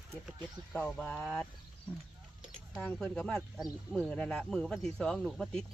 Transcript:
เก็บก็ 79 บาท ช่างเพิ่นก็มาอันมื้อนั่นล่ะ มื้อวันที่ 2 ลูกมาติด